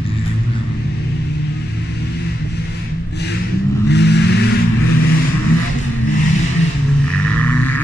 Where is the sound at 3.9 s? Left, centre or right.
Left.